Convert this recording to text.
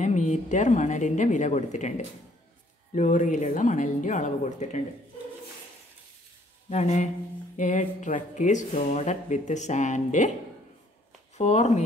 Metre മണലിന്റെ വില കൊടുത്തിട്ടുണ്ട്. ലോറിയിലുള്ള മണലിന്റെ അളവ് കൊടുത്തിട്ടുണ്ട്. ഇതാണ് a truck is loaded with sand 4.